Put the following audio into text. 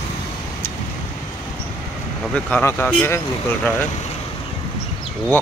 अभी खाना खा के निकल रहा है।